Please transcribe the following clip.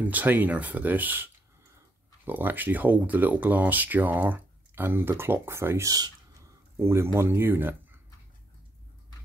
Container for this that will actually hold the little glass jar and the clock face all in one unit.